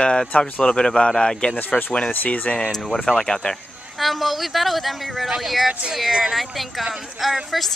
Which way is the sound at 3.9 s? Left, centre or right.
Centre.